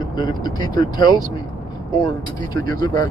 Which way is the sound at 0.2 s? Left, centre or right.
Centre.